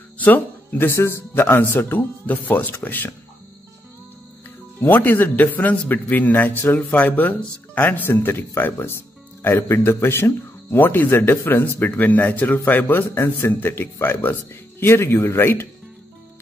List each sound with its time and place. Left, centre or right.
0.2 s speech: left
4.7 s speech: left
8.7 s music: left
9.6 s a man's voice: left